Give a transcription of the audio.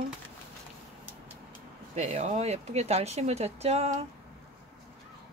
어때요? 예쁘게 잘 심어졌죠?